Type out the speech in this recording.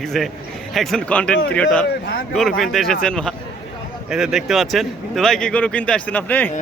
যে একজন content creator গরু কিনতে এসেছেন, এই যে দেখতে পাচ্ছেন। তো ভাই, কি গরু কিনতে আসছেন আপনি?